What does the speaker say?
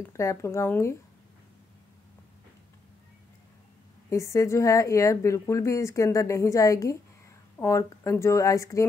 Rap लगाऊंगी। इससे जो है एयर बिल्कुल भी इसके अंदर नहीं जाएगी और जो आइसक्रीम।